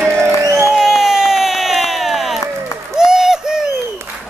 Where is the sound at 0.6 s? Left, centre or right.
Centre.